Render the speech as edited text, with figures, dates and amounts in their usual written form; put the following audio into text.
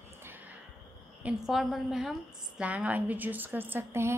Informal में हम slang language use कर सकते हैं।